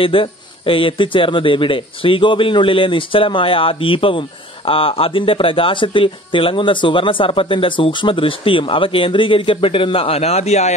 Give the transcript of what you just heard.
ചെയ്ത് എത്തിച്ചേർന്നത് എവിടെ? ശ്രീകോവിലിനുള്ളിലെ നിശ്ചലമായ ആ ദീപവും അതിന്റെ പ്രകാശത്തിൽ തിളങ്ങുന്ന സുവർണ സർപ്പത്തിന്റെ സൂക്ഷ്മ ദൃഷ്ടിയും അവ കേന്ദ്രീകരിക്കപ്പെട്ടിരുന്ന അനാദിയായ